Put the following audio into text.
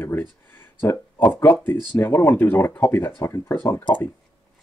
It is. So I've got this. Now what I want to do is I want to copy that, so I can press on copy.